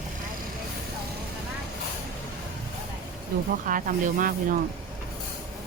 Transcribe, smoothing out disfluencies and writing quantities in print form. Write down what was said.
ดูพ่อค้าทำเร็วมากพี่น้อง